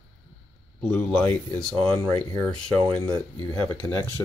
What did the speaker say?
Blue light is on right here showing that you have a connection.